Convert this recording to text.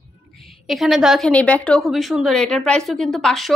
এখানে দেখেন এই ব্যাগটাও খুবই সুন্দর, এটার প্রাইসও কিন্তু 500।